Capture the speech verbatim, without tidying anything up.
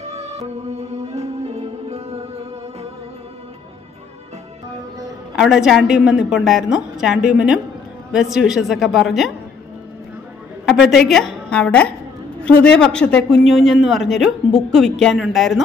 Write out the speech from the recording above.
അവിടെ ചാണ്ടിയുമ്മൻ നിൽപ്പുണ്ടായിരുന്നു. ചാണ്ടിയുമ്മനും ബെസ്റ്റ് വിഷസൊക്കെ പറഞ്ഞ് അപ്പോഴത്തേക്ക് അവിടെ ഹൃദയപക്ഷത്തെ കുഞ്ഞുഞ്ഞെന്ന് പറഞ്ഞൊരു ബുക്ക് വിൽക്കാനുണ്ടായിരുന്നു.